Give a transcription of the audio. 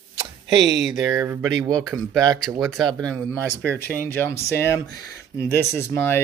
Hey there, everybody. Welcome back to What's Happening with My Spare Change. I'm Sam, and this is my